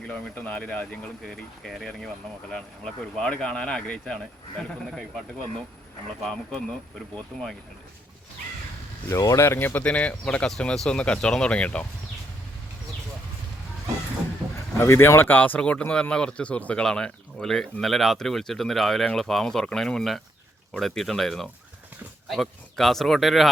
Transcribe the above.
Kilometre 4 രാജ്യങ്ങളും കയറി കയറി ഇറങ്ങി വന്ന മുതലാണ്. നമ്മളൊക്കെ ഒരുപാട് കാണാൻ ആഗ്രഹിച്ചാണ്. എന്തായാലും ഇപ്പം ഒന്ന് കൈപ്പാട്ടേക്ക് വന്നു, നമ്മളെ ഫാമുക്ക് വന്നു, ഒരു പോത്തും വാങ്ങിയിട്ടുണ്ട്. ലോഡ് ഇറങ്ങിയപ്പോഴത്തേന് ഇവിടെ കസ്റ്റമേഴ്സ് വന്ന് കച്ചവടം തുടങ്ങി കേട്ടോ. അപ്പോൾ ഇത് നമ്മളെ കാസർഗോട്ട് നിന്ന് വരുന്ന കുറച്ച് സുഹൃത്തുക്കളാണ്. ഓല് ഇന്നലെ രാത്രി വിളിച്ചിട്ട് ഇന്ന് രാവിലെ ഞങ്ങൾ ഫാം തുറക്കണതിന് മുന്നേ ഇവിടെ എത്തിയിട്ടുണ്ടായിരുന്നു. അപ്പോൾ കാസർഗോട്ടെ ഒരു